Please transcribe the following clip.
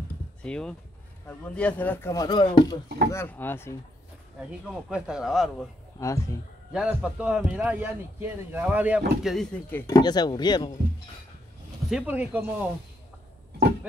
Sí, vos. Algún día serás camarógrafo profesional. Ah, sí. Aquí como cuesta grabar, vos. Ah, sí. Ya las patojas, mira, ya ni quieren grabar ya porque dicen que... Ya se aburrieron. Sí, porque como...